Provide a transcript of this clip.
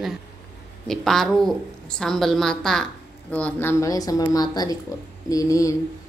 Nah, ini paru sambal mata. Tuh, sambalnya sambal mata di ini.